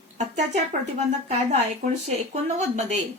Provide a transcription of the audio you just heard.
अत्याचार प्रतिबंधक कायदा 1989 मध्ये.